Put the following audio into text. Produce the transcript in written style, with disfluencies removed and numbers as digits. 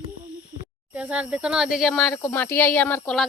তো স্যার দেখো না, ওদিকে আমার মাটি আইয়া আমার কলা।